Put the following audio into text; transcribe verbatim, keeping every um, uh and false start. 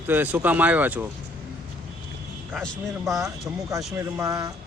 તો શું કામ આવ્યા છો? કાશ્મીરમાં, જમ્મુ કાશ્મીરમાં.